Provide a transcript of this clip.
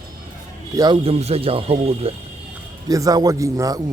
တရားဥဓမ္မစကြာဟောဖို့အတွက် ပဉ္စဝဂ္ဂီ 5 ဦး။